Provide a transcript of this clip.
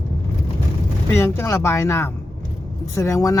เป็นหยังจั่งระบายน้ำแสดงว่า